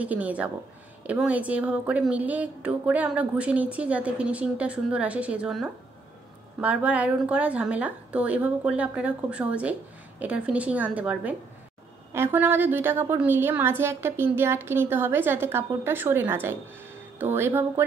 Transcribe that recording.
দিকে নিয়ে যাব এবং এই যে এভাবে করে মিলিয়ে একটু করে আমরা ঘষে নিচ্ছি যাতে ফিনিশিংটা সুন্দর আসে, সেজন্য বারবার আয়রন করা ঝামেলা। তো এভাবে করলে আপনারা খুব সহজেই এটার ফিনিশিং আনতে পারবেন। এখন আমাদের দুইটা কাপড় মিলিয়ে মাঝে একটা পিন দিয়ে আটকে নিতে হবে যাতে কাপড়টা সরে না যায়। তো এভাবে করে।